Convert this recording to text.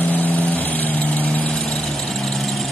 (no speech)